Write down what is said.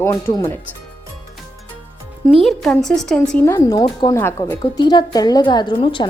ಒಂದು 2 ಮಿನಿಟ್ಸ್. ನೀರು ಕನ್ಸಿಸ್ಟೆನ್ಸಿನ ನೋಡ್ಕೊಂಡು ಹಾಕೋಬೇಕು. ತೀರಾ ತೆಳ್ಳಗಾದ್ರೂ ಚೆನ್ನಾಗಿ.